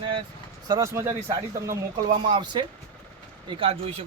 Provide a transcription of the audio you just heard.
અને સરસ મજાની સાડી તમને મોકલવામાં આવશે. એક આ જોઈ શકો.